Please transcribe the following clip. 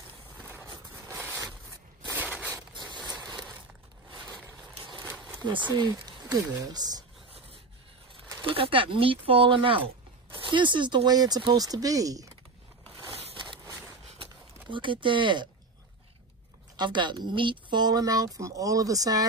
Now see, look at this. Look, I've got meat falling out. This is the way it's supposed to be. Look at that. I've got meat falling out from all of the sides.